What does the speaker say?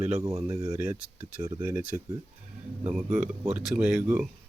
ഉള്ളിലൊക്കെ വന്ന് കയറിയ ചെറുതേനീച്ചക്ക് നമുക്ക് കുറച്ച് മെഴുക്.